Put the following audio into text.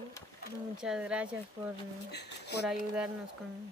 Muchas gracias por ayudarnos con.